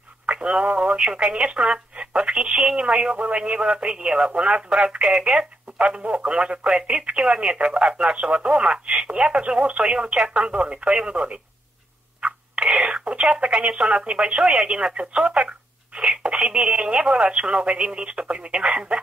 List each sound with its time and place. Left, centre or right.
0.3 s speech: right